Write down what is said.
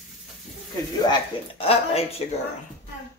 Because you acting up, ain't you, girl?